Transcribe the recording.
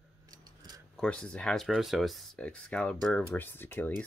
Of course, it's a Hasbro, so it's Excalibur versus Achilles.